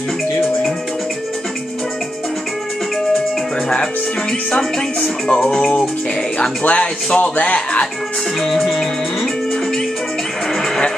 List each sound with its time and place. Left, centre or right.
3.6 s speech: centre
6.6 s speech: left
8.4 s music: centre